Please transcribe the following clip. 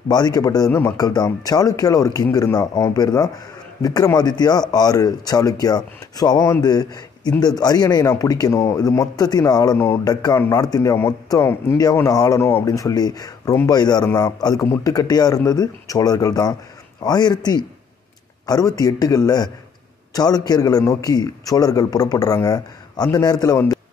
பாதிக்கப்பட்டது வந்து மக்கள் தான். சாளுக்கியாவில் ஒரு கிங் இருந்தான், அவன் பேர் தான் விக்ரமாதித்யா 6 சாளுக்கியா. ஸோ அவன் வந்து இந்த அரியணையை நான் பிடிக்கணும், இது மொத்தத்தையும் நான் ஆளணும், டக்கான் நார்த் இந்தியா மொத்தம் இந்தியாவும் நான் ஆளணும் அப்படின்னு சொல்லி ரொம்ப இதாக இருந்தான். அதுக்கு முட்டுக்கட்டையாக இருந்தது சோழர்கள் தான். 1068களில் சாளுக்கியர்களை நோக்கி சோழர்கள் புறப்படுறாங்க. அந்த நேரத்தில் வந்து